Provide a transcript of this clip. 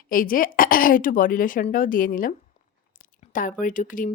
এই যে একটু বডি লোশনটাও দিয়ে নিলাম। তারপর একটু ক্রিম।